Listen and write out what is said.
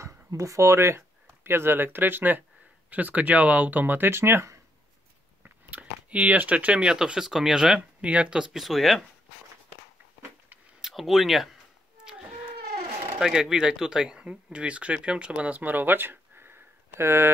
Bufory, piec elektryczny, wszystko działa automatycznie. I jeszcze czym ja to wszystko mierzę i jak to spisuję. Ogólnie, tak jak widać tutaj, drzwi skrzypią, trzeba nasmarować.